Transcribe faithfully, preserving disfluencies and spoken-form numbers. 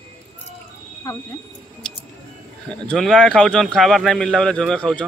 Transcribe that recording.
ଖାଉଛେ। ଝୁନଗା ଖାଉଛନ୍, ଖାଇବାର ନାଇଁ ମିଲଲା ବେଲେ ଝୁନଗା ଖାଉଛନ୍।